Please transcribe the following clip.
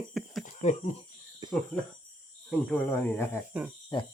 Nyolo ni na.